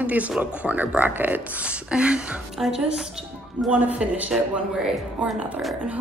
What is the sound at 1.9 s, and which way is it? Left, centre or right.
Speech, right.